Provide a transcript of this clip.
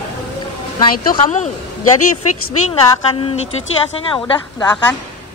Nah itu kamu jadi fix Bi, nggak akan dicuci AC-nya, udah nggak akan.